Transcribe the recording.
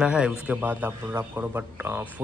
है उसके बाद आप रब करो, बट।